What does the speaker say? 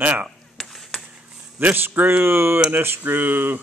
Now, this screw and this screw